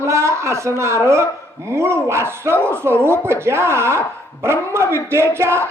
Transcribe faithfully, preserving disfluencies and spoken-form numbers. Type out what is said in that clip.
असणार मूळ वास्तव स्वरूप ज्या ब्रह्मविद्येच्या.